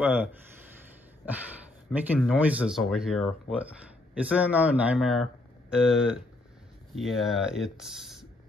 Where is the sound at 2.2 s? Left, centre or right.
Centre.